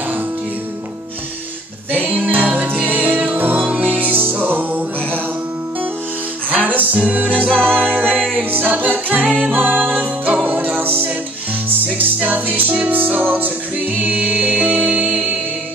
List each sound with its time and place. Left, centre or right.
1.9 s music: right
3.7 s music: right
6.5 s music: right
12.3 s music: right